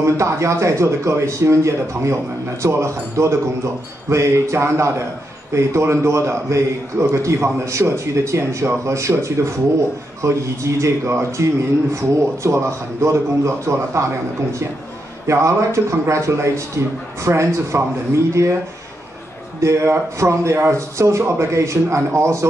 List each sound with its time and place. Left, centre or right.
0.0 s a man's voice: right
19.6 s a man's voice: right